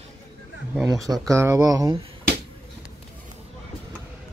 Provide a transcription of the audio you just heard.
Vamos acá abajo.